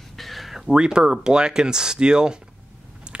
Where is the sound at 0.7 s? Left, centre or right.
Centre.